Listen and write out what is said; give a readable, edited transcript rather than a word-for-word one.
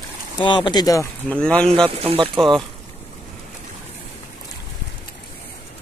Mga kapatid, oh, malapit ng barko, oh.